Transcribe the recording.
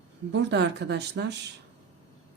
Burada arkadaşlar.